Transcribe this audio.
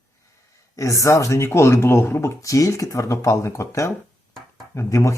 Завжди ніколи не було грубок, тільки твердопаливний котел. Димохід.